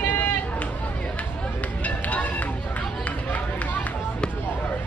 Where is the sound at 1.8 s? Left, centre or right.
Left.